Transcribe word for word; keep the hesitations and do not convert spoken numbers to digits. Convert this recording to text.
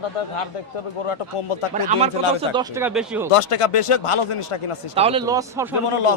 ঘাড় দেখতে হবে, গরু একটা কম্বল থাকবে। মানে আমার কথা হচ্ছে দশ টাকা বেশি হোক, দশ টাকা বেশি হোক, ভালো জিনিসটা কেনার চেষ্টা করতে হবে। তাহলে লস হওয়ার যেমন।